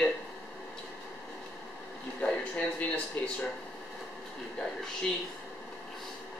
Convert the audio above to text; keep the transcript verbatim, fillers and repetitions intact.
You've got your transvenous pacer, you've got your sheath.